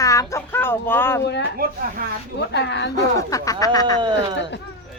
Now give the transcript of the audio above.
ามกับข้าวบอม ดูนะ งดอาหารอยู่ งดอาหารอยู่ เออ